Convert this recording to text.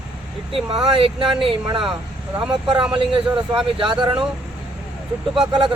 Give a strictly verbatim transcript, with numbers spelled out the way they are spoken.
ఇట్టి మహాయజ్ఞాన్ని, మన రామప్ప రామలింగేశ్వర స్వామి జాతరను చుట్టుపక్కల.